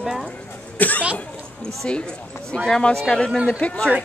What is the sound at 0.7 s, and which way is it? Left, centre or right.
Speech, left.